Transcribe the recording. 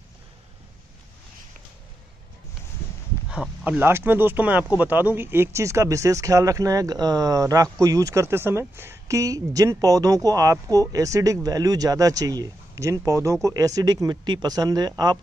हाँ, अब लास्ट में दोस्तों मैं आपको बता दूं कि एक चीज़ का विशेष ख्याल रखना है राख को यूज करते समय कि जिन पौधों को आपको एसिडिक वैल्यू ज़्यादा चाहिए, जिन पौधों को एसिडिक मिट्टी पसंद है, आप